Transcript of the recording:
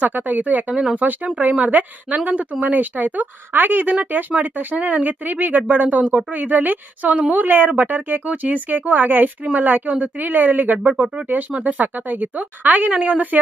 ಸಖತ್ತಾಗಿತ್ತು. ಯಾಕಂದರೆ ನಾನು first time try ಮಾಡಿದೆ, ನನಗಂತೂ ತುಂಬಾ ಇಷ್ಟ ಆಯಿತು. ಹಾಗೆ ಇದನ್ನು ಟೇಸ್ಟ್ ಮಾಡಿದ ತಕ್ಷಣ ನನಗೆ 3B ಗಡ್ಬಡ್ ಅಂತ ಒಂದು ಕೊಟ್ಟರು. ಇದರಲ್ಲಿ ಸೊ ಒಂದು 3 layer butter cake, cheese cake, ಹಾಗೆ ಐಸ್ ಕ್ರೀಮ್ ಎಲ್ಲ ಹಾಕಿ ಒಂದು 3 ಲೇಯರಲ್ಲಿ ಗಡ್ಬಡ್ ಕೊಟ್ಟರು. ಟೇಸ್ಟ್ ಮಾಡಿದೆ, ಸಖತ್ತಾಗಿತ್ತು. ಹಾಗೆ ನನಗೆ ಒಂದು